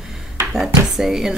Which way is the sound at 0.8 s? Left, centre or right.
Centre.